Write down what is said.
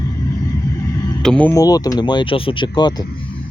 Тому молотим, немає часу чекати.